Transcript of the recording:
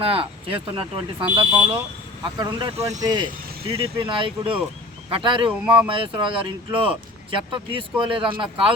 చేస్తున్నటువంటి సందర్భంలో అక్కడ ఉన్నటువంటి టీడీపీ నాయకుడు కటారి ఉమామహేశ్వరరావు గారి ఇంట్లో చెత్త తీసుకోలేదన్న.